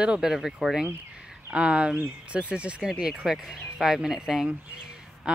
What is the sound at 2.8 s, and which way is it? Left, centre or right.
Speech, centre.